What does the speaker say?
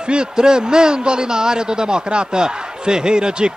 Tremendo ali na área do Democrata. Ferreira de